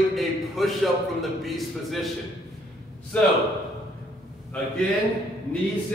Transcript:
A push-up from the beast position. So, again, knees.